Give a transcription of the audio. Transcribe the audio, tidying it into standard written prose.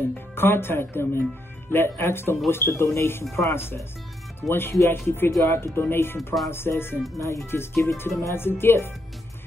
Contact them and ask them what's the donation process. Once you actually figure out the donation process, and now you just give it to them as a gift.